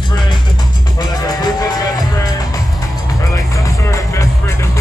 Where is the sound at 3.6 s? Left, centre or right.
Centre.